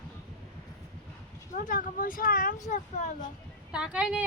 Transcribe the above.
টাকা পয়সা আরামসে রাখতে পারবো। টাকাই নেই।